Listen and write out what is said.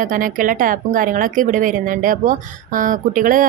ആക്കാനൊക്കെയുള്ള ടാപ്പും കാര്യങ്ങളൊക്കെ ഇവിടെ വരുന്നുണ്ട്. അപ്പോൾ കുട്ടികൾ